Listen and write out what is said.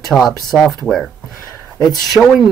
Top software. It's showing